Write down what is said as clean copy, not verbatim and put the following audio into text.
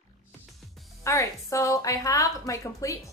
All right, so I have my complete